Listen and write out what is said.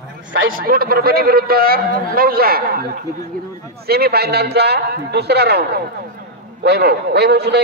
Sai sport Parbhani विरुद्ध मौजा, semi फायनलचा दुसरा राऊंड. वैभव, वैभव सुद्धा.